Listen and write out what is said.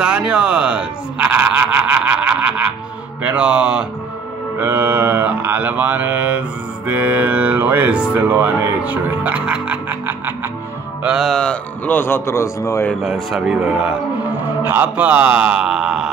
Años. Pero alemanes del oeste lo han hecho. Los otros no han sabido. ¡Japa!